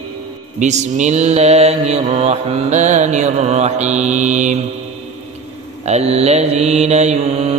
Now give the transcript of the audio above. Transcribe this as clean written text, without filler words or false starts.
Bismillahirrahmanirrahim. Alladzina.